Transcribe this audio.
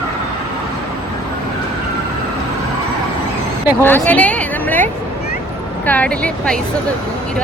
അങ്ങനെ നമ്മളെ കാർഡില് പൈസ തീർന്നു.